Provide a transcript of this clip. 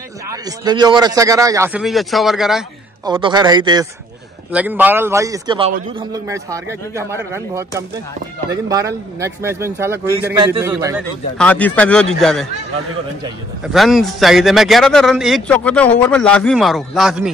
इसने भी ओवर अच्छा करा, यासिर ने भी अच्छा ओवर करा है, और वो तो खैर है ही तेज। लेकिन बहरहाल भाई इसके बावजूद हम लोग मैच हार गए क्योंकि हमारे रन बहुत कम थे। लेकिन बहरहाल नेक्स्ट मैच में इंशाल्लाह कोशिश करेंगे जीतने की भाई। हाँ 30-35 जीत जाते हैं। रन चाहिए थे। मैं कह रहा था रन एक चौका तो ओवर में लाजमी मारो, लाजमी।